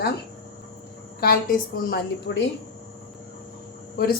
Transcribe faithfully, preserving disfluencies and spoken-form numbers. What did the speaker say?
കാൽ ടീസ്പൂൺ മല്ലിപ്പൊടി, ഒരു.